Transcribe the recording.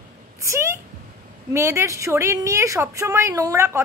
ছি, মেয়েদের শরীর নিয়ে সবসময় নোংরা।